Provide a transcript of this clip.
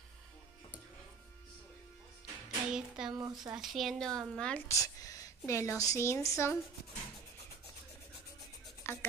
Ahí estamos haciendo a Marge de los Simpsons. Acá.